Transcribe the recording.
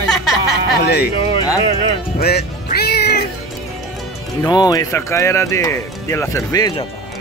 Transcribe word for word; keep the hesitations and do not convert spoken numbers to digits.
Olha aí. É. Não, essa acá era de, de la cerveja.